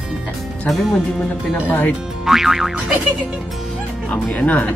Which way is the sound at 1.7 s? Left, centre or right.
Left.